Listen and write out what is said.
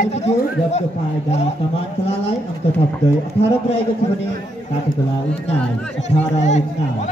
पुग्यो, जसको फाइदा कमान खोलालाई अङ्क थप्दै 18 पुर्याएको छ भने काठेखोला 19, 18-19।